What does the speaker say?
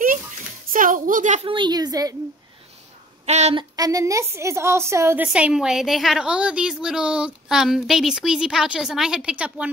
So we'll definitely use it. And then this is also the same way. They had all of these little baby squeezy pouches, and I had picked up one.